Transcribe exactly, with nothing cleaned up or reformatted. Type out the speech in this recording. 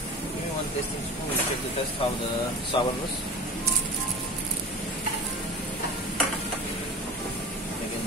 Give me one tasting spoon. We'll check the test how the sourness. Again.